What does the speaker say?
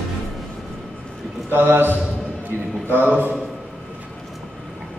Diputadas y diputados.